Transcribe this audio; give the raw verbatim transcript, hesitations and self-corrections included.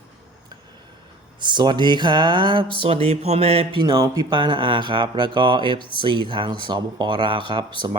สวัสดีครับ สวัสดีพ่อแม่พี่น้องพี่ป้าน้าอาครับ แล้วก็ FC ทางสปปลาวครับสบาย.